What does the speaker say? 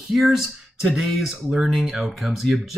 Here's today's learning outcomes. The